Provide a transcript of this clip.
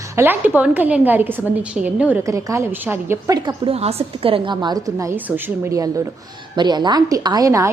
అలాంటి పవన్ కళ్యాణ్ గారికి సంబంధించిన ఎన్నో రకరకాల విషయాలు ఎప్పటికప్పుడు ఆసక్తికరంగా మారుతున్నాయి సోషల్ మీడియాలోనూ. మరి అలాంటి ఆయన